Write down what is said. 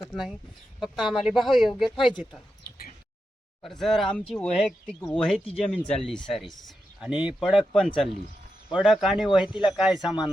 नाही, फक्त आम्हाला भाव योग्य पाहिजे. तर सर, आमची वैयक्तिक वहेती जमीन चालली सारीच आणि पडक पण चालली. पडक आणि वहेतीला काय सामान?